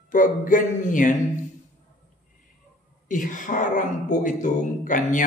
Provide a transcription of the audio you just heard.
Pag ganyan, iharang po itong kanyang.